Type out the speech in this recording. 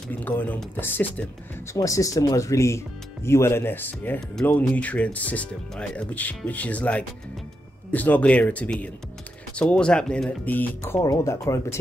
Been going on with the system. So my system was really ULNS, yeah, low nutrient system, right? Which is like, it's not a good area to be in. So what was happening at the coral, that coral in